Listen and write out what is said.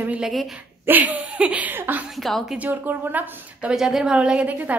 লাগে, আমি কাউকে জোর করব না, তবে যাদের ভালো লাগে দেখতে তারা।